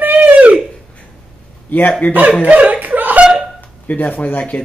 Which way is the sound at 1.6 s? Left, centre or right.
Left.